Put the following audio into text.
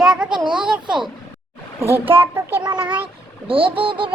আপুকে নিয়ে গেছে। জিতু আপুকে মনে হয় বিয়ে দিয়ে দিবে।